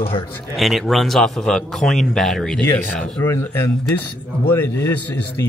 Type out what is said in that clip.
Kilohertz. And it runs off of a coin battery that you have. And this, what it is, is the